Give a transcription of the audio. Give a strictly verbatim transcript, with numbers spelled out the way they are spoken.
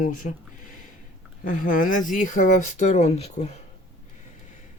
Можу. Ага, вона з'їхала в сторонку.